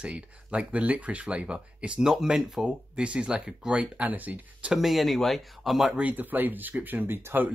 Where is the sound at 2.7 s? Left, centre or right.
Right.